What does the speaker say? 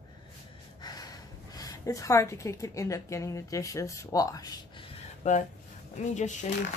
It's hard to end up getting the dishes washed. But let me just show you.